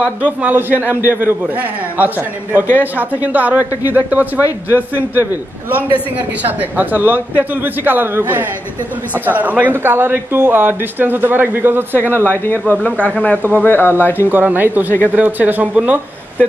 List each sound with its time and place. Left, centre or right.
0.2 s a man's voice: right
12.3 s speech: left
14.1 s a man's voice: right